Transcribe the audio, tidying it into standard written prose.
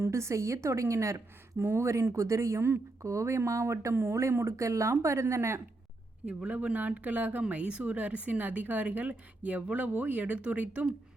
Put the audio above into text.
உண்டு செய்யத் தொடங்கினர். மூவரின் குதிரையும் கோவை மாவட்டம் மூலை முடுக்கெல்லாம் பறந்தன. இவ்வளவு நாட்களாக மைசூர் அரசின் அதிகாரிகள் எவ்வளவோ எடுத்துரைத்தும்.